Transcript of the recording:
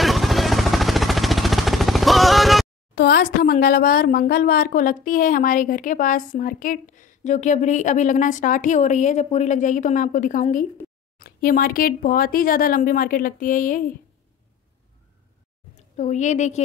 तो आज था मंगलवार। मंगलवार को लगती है हमारे घर के पास मार्केट, जो कि अभी अभी लगना स्टार्ट ही हो रही है। जब पूरी लग जाएगी तो मैं आपको दिखाऊंगी। ये मार्केट बहुत ही ज़्यादा लंबी मार्केट लगती है ये। तो ये देखिए।